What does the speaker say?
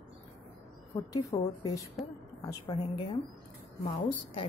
44 page पर आज पढ़ेंगे हम माउस।